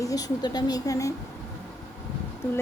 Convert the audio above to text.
এই যে সুতোটা আমি এখানে তুলে।